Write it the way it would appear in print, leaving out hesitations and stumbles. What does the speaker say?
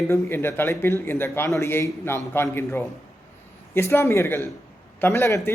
வேண்டும் என்ற தலைப்பில் இந்த காணொலியை நாம் காண்கின்றோம். இஸ்லாமியர்கள் தமிழகத்தில்.